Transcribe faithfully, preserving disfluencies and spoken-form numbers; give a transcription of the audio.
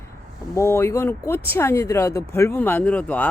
뭐 이거는 꽃이 아니더라도 벌브만으로도.